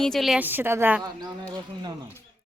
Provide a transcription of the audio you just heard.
নিয়ে চলে আসছে দাদা।